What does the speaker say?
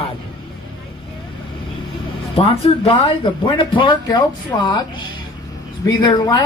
Sponsored by the Buena Park Elks Lodge. This will be their last.